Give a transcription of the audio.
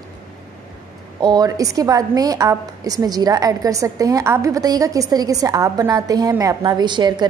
और इसके बाद में आप इसमें जीरा ऐड कर सकते हैं। आप भी बताइएगा किस तरीके से आप बनाते हैं, मैं अपना वे शेयर कर।